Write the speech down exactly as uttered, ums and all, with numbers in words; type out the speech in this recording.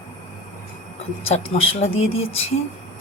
এখন চাট মশলা দিয়ে দিয়েছি।